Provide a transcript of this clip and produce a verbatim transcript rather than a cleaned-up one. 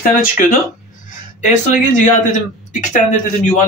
Tane çıkıyordu. En sona gelince ya dedim iki tane de dedim yuvarlak.